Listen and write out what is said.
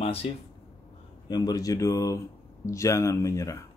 Masif yang berjudul Jangan Menyerah.